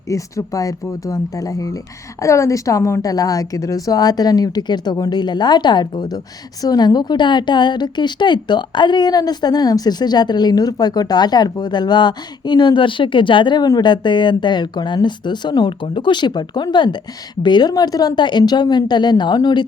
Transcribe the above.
ಎಷ್ಟು ರೂಪಾಯಿ ಇರ್ಬೋದು ಅಂತೆಲ್ಲ ಹೇಳಿ ಅದರಲ್ಲೊಂದಿಷ್ಟು ಅಮೌಂಟೆಲ್ಲ ಹಾಕಿದರು. ಸೊ ಆ ಥರ ನೀವು ಟಿಕೆಟ್ ತೊಗೊಂಡು ಇಲ್ಲೆಲ್ಲ ಆಟ ಆಡ್ಬೋದು. ಸೊ ನನಗೂ ಕೂಡ ಆಟ ಆಡೋಕ್ಕೆ ಇಷ್ಟ ಇತ್ತು. ಆದರೆ ಏನು ಅನ್ನಿಸ್ತು ಅಂದರೆ, ನಮ್ಮ ಸಿರ್ಸಿ ಜಾತ್ರೆಯಲ್ಲಿ 200 ರೂಪಾಯಿ ಕೊಟ್ಟು ಆಟ ಆಡ್ಬೋದಲ್ವಾ, ಇನ್ನೊಂದು ವರ್ಷಕ್ಕೆ ಜಾತ್ರೆ ಬಂದ್ಬಿಡತ್ತೆ ಅಂತ ಹೇಳ್ಕೊಂಡು ಅನ್ನಿಸ್ತು. ಸೊ ನೋಡಿಕೊಂಡು ಖುಷಿ ಪಟ್ಕೊಂಡು ಬಂದೆ. ಬೇರೆಯವ್ರು ಮಾಡ್ತಿರೋಂಥ ಎಂಜಾಯ್ಮೆಂಟಲ್ಲೇ ನಾವು ನೋಡಿ.